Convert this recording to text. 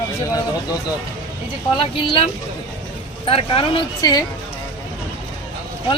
এই যে কলা কিনলাম, তার কারণ হচ্ছে।